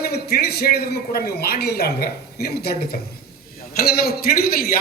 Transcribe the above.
ನಿಮಗೆ ತಿಳಿಸಿ ಹೇಳಿದ್ರು ಕೂಡ ನೀವು ಮಾಡಲಿಲ್ಲ ಅಂದ್ರೆ ನಿಮ್ಮ ದಡ್ಡತನ. ಹಂಗೆ ನಮಗೆ ತಿಳಿಯುವುದಿಲ್ಲ.